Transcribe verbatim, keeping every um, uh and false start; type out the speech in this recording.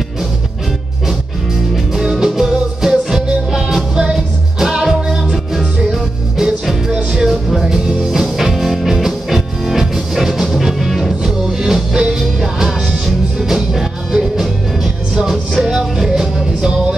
When the world's pissing in my face, I don't have to pretend it's a fresh your brain. So you think I should choose to be happy, and some self-care is all.